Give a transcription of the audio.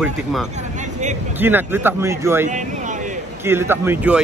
Politiquement. Kii nag li tax muy jooy, kii li tax muy jooy.